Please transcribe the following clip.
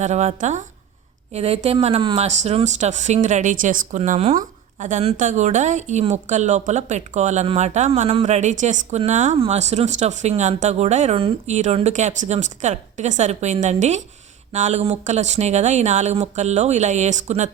తర్వాత ఏదైతే మనం mushroom stuffing ready చేసుకున్నామో అదంతా కూడా ఈ ముక్కల లోపల పెట్టుకోవాలన్నమాట. మనం రెడీ చేసుకున్న మష్రూమ్ స్టఫింగ్ అంతా కూడా ఈ రెండు క్యాప్సికమ్స్కి కరెక్ట్గా సరిపోయిందండి. 4 ముక్కలు వచ్చినాయి కదా, ఈ 4 ముక్కల్లో ఇలా వేసుకున్న.